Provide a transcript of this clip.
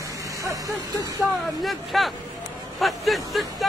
ဖက်ဆစ်စစ်တပ် အမြစ်ဖြတ်၊ ဖက်ဆစ်စစ်တ